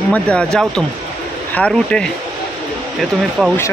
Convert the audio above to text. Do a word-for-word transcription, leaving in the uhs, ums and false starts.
मध जावतुम हा रूट आहे, हे तुम्ही पाहू शकता.